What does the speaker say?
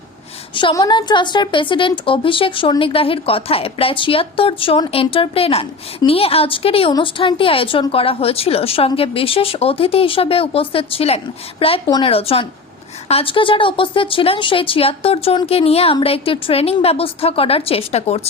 সমন্বয় ট্রাস্টের প্রেসিডেন্ট অভিষেক সন্নিগ্রাহীর কথায়, প্রায় 76 জন এন্টারপ্রেনার নিয়ে আজকের এই অনুষ্ঠানটি আয়োজন করা হয়েছিল। সঙ্গে বিশেষ অতিথি হিসাবে উপস্থিত ছিলেন প্রায় 15 জন। আজকে যারা উপস্থিত ছিলেন, সেই 76 জনকে নিয়ে আমরা একটি ট্রেনিং ব্যবস্থা করার চেষ্টা করছি।